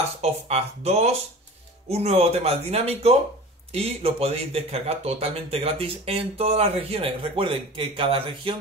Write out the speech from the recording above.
Last of Us 2, un nuevo tema dinámico, y lo podéis descargar totalmente gratis en todas las regiones. Recuerden que cada región